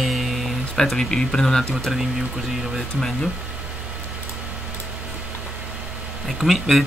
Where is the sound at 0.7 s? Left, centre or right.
Centre.